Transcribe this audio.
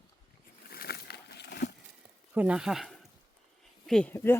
คุณนะคะ พี่เรื่อง